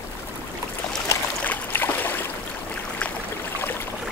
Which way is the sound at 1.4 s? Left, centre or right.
Left.